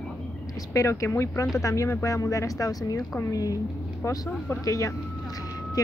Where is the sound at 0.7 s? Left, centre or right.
Left.